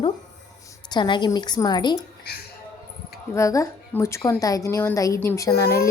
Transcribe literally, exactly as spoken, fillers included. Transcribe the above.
ಚೆನ್ನಾಗಿ ಮಿಕ್ಸ್ ಮಾಡಿ ಇವಾಗ ಮುಚ್ಕೊತಾ ಇದ್ದೀನಿ ಒಂದು ಐದು ನಿಮಿಷ. ನಾನಿಲ್ಲಿ.